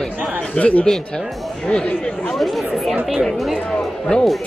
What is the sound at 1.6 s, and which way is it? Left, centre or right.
Speech, centre.